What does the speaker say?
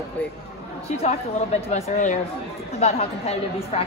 Quick. She talked a little bit to us earlier about how competitive these practices.